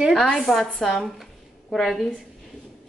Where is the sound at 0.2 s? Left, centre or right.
Centre.